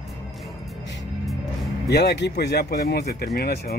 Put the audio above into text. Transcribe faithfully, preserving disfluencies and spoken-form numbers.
Y ya de aquí pues ya podemos determinar hacia dónde.